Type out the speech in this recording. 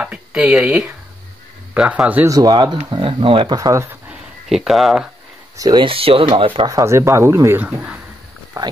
Adaptei aí para fazer zoado, né? Não é para ficar silencioso não, é para fazer barulho mesmo. Tá?